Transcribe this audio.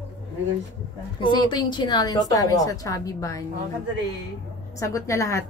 Kasi ito yung challenge namin sa Chubby Bunny. 看这里。 Sagot niya lahat.